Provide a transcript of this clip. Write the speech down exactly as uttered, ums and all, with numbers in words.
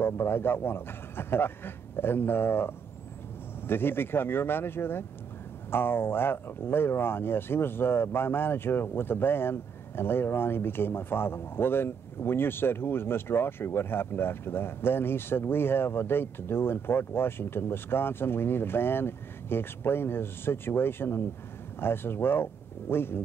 Of them, but I got one of them. And uh, Did he become your manager then? Oh, uh, later on, yes. He was uh, my manager with the band, and later on he became my father-in-law. Well, then, when you said, who was Mister Autry, what happened after that? Then he said, we have a date to do in Port Washington, Wisconsin. We need a band. He explained his situation, and I says, well, we can